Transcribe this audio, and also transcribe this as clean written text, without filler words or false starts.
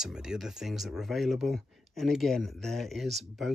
Some of the other things that were available, and again, there is both.